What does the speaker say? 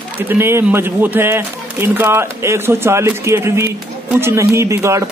कितने मजबूत है, इनका 140 केट भी कुछ नहीं बिगाड़।